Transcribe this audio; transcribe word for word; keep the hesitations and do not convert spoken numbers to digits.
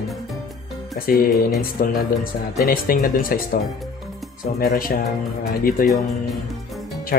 Kasi in-install na dun sa, tinesting na dun sa store. So meron siyang, uh, dito yung